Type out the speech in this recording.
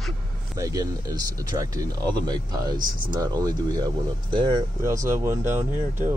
Megan is attracting all the magpies. Not only do we have one up there, we also have one down here too.